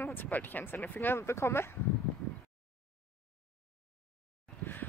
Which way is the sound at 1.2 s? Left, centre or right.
Left.